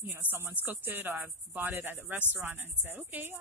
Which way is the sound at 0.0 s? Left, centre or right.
Right.